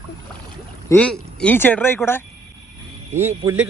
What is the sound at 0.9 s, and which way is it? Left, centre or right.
Speech, centre.